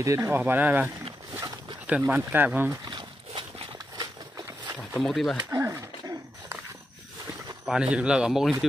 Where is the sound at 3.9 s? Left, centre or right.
Right.